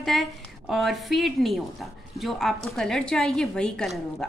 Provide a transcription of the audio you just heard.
है और फेड नहीं होता, जो आपको कलर चाहिए वही कलर होगा।